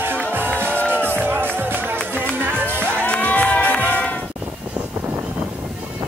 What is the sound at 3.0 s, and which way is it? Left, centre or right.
Music, left.